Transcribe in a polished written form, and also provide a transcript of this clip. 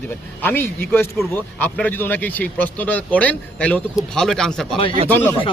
দেবেন। আমি রিকোয়েস্ট করব, আপনারা যদি ওনাকে সেই প্রশ্নটা করেন তাহলে হয়তো খুব ভালো একটা আনসার পাবেন। ধন্যবাদ।